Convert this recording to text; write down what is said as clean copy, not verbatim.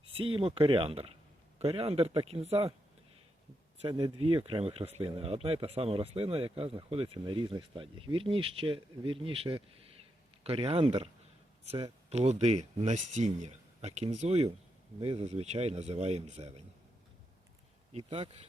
Сіємо коріандр. Коріандр та кінза – це не дві окремих рослини, а одна і та сама рослина, яка знаходиться на різних стадіях. Вірніше, коріандр – це плоди, насіння, а кінзою ми зазвичай називаємо зелень. І так,